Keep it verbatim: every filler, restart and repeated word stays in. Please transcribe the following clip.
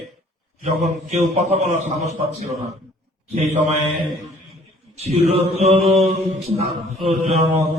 যখন কেউ কথা বলার সাহস পাচ্ছিল না, সেই সময়ে ছিল তরুণ ছাত্র জনতা।